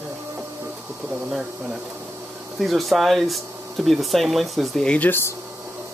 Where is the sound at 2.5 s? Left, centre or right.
Centre.